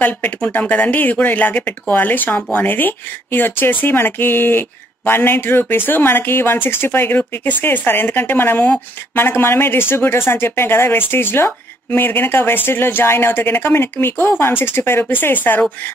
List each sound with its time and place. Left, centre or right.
0.0 s speech: centre